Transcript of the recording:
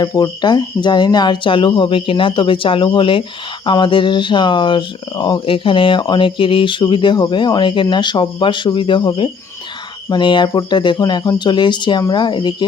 এয়ারপোর্টটা জানি না আর চালু হবে কিনা, তবে চালু হলে আমাদের এখানে অনেকেরই সুবিধে হবে, অনেকের না সব্বার সুবিধে হবে। মানে এয়ারপোর্টটা দেখুন, এখন চলে এসেছি আমরা এদিকে।